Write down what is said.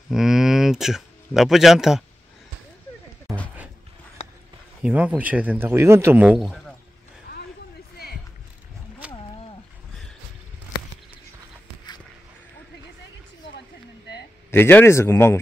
나쁘지 않다. 이만큼 쳐야 된다고? 이건 또 뭐고? 내 자리에서 그만큼.